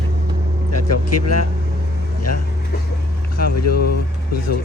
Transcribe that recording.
จะจบคลิปแล้ว เดี๋ยว เข้าไปดูคุณสุ